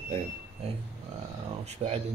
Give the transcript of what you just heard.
اي. وش بعد؟